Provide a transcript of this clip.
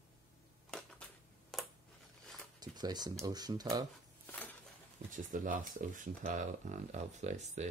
To place an ocean tile, which is the last ocean tile, and I'll place